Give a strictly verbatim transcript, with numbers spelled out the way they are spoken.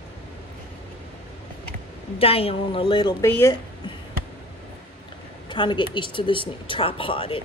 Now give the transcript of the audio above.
Down a little bit. Trying to get used to this new tripod. It